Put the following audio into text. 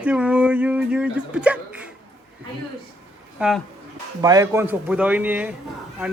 हा बाय कोण सोपू दवाई.